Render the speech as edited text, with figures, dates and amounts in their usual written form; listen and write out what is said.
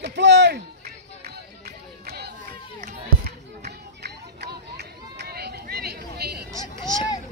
Play.